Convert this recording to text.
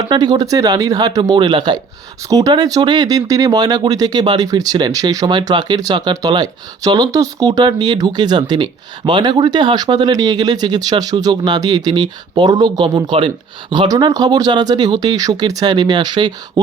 ঘটনাটি ঘটেছে রানীরহাট মোড় এলাকায়। স্কুটারে চড়ে এদিন তিনি ময়নাগুড়ি থেকে বাড়ি ফিরছিলেন। সেই সময় ট্রাকের চাকার তলায় চলন্ত স্কুটার নিয়ে ঢুকে যান তিনি। ময়নাগুড়িতে হাসপাতালে নিয়ে গেলে চিকিৎসার সুযোগ না দিয়েই তিনি পরলোক গমন করেন। ঘটনার খবর জানাজানি হতেই শোকের ছায়া নেমে আসে।